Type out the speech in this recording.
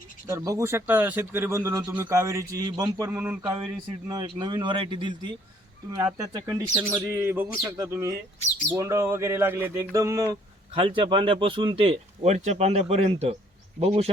तर बघू शकता शेतकरी बंधूंनो, तुम्ही कावेरीची ही बंपर म्हणून कावेरी सीडनं एक नवीन व्हरायटी दिली ती. तुम्ही आताच्या कंडिशनमध्ये बघू शकता तुम्ही, हे बोंड वगैरे लागलेत एकदम खालच्या पांद्यापासून ते वरच्या पांद्यापर्यंत बघू शकता.